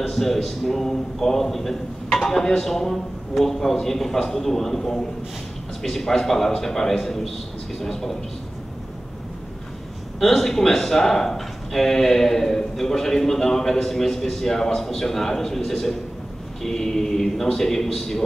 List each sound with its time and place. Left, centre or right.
0.0 s a man's voice: centre
10.2 s a man's voice: centre